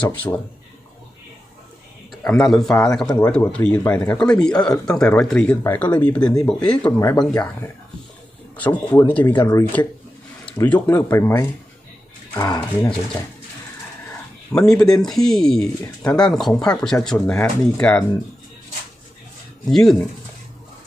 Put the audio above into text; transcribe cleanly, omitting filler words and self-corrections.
สอบสวน อำนาจล้นฟ้านะครับตั้งร้อยตำรวจตรีขึ้นไปนะครับ ก็เลยมีตั้งแต่ร้อยตรีขึ้นไป ก็เลยมีประเด็นที่บอกเอ๊ะกฎหมายบางอย่างเนี่ย สมควรที่จะมีการ recheck หรือยกเลิกไปไหม นี่น่าสนใจ มันมีประเด็นที่ทางด้านของภาคประชาชนนะฮะมีการ ยื่น